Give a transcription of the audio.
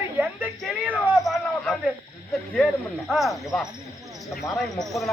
எந்த கிளியில பாடலாம் உட்காந்து? கேளு முன்ன. இங்க வா. இந்த மரம் 30.